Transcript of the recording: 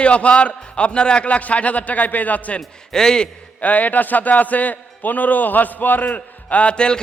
Offer আপনারা 1,60,000 টাকায় পেয়ে যাচ্ছেন। এটার সাথে আছে 15 হর্স পাওয়ারের তেল।